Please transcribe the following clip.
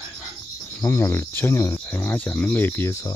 농약을 전혀 사용하지 않는 것에 비해서.